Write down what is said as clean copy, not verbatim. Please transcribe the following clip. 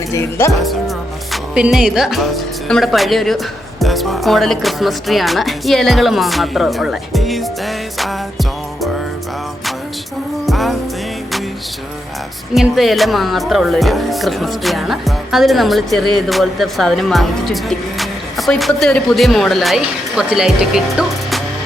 ചെയ്യുന്നത്. പിന്നെ ഇത് നമ്മുടെ പഴയൊരു model Christmas tree ആണ്. ഈ ഇലകൾ മാത്രം ഉള്ളത്. These days I don't worry about much. I think we should have some. ഇങ്ങനത്തെ ഇല മാത്രമുള്ളൊരു ക്രിസ്മസ് ട്രീ ആണ്. അതിൽ നമ്മൾ ചെറിയ ഇതുപോലത്തെ സാധനം വാങ്ങിച്ച് ചുറ്റി. അപ്പോൾ ഇപ്പോഴത്തെ ഒരു പുതിയ മോഡലായി കുറച്ച് ലൈറ്റൊക്കെ ഇട്ടു.